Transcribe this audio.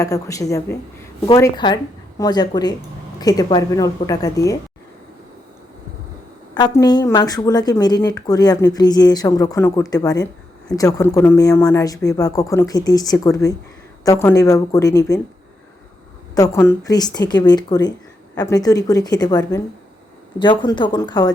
টাকা খসে যাবে। ঘরে খান, মজা করে খেতে পারবেন অল্প টাকা দিয়ে। আপনি মাংসগুলোকে মেরিনেট করে আপনি ফ্রিজে সংরক্ষণও করতে পারেন। যখন কোনো মেহমান আসবে বা কখনো খেতে ইচ্ছে করবে তখন এভাবে করে নেবেন। তখন ফ্রিজ থেকে বের করে আপনি তৈরি করে খেতে পারবেন, যখন তখন খাওয়া।